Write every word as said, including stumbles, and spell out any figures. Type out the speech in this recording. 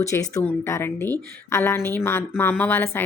చేస్తూ ఉంటారండి. అలానే మా మా అమ్మ వాళ్ళ సైడ్.